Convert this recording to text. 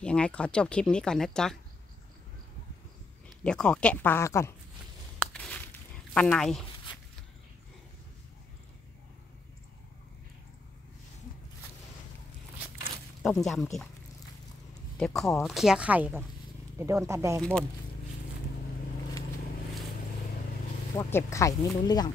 ยังไงขอจบคลิปนี้ก่อนนะจ๊ะ เดี๋ยวขอแกะปลาก่อน ปลาใน ต้มยำกิน เดี๋ยวขอเคลียร์ไข่ก่อน เดี๋ยวโดนตาแดงบ่น ว่าเก็บไข่ไม่รู้เรื่อง